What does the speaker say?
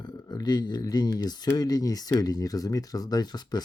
Лінії з цієї лінії, з цієї лінії, розумієте, навіть розписано.